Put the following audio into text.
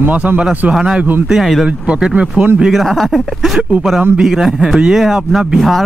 मौसम बड़ा सुहाना है, घूमते हैं। इधर पॉकेट में फोन भीग रहा है, ऊपर हम भीग रहे हैं। तो ये है अपना बिहार।